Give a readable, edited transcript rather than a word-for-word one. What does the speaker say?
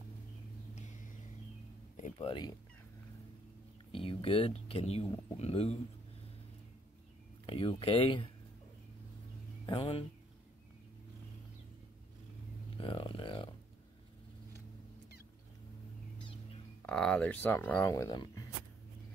Hey, buddy. Are you good? Can you move? Are you okay? Ellen? Oh, no. Ah, there's something wrong with him.